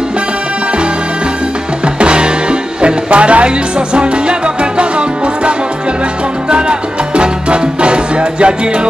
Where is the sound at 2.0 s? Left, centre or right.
Right.